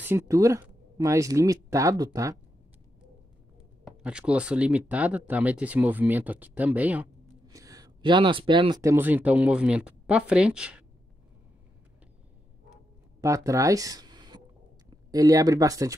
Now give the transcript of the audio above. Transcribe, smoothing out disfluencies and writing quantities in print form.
Cintura, mais limitado, tá? Articulação limitada, também tem esse movimento aqui também, ó. Já nas pernas temos então um movimento para frente, para trás. Ele abre bastante.